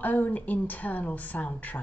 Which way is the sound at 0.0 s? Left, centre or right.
Left.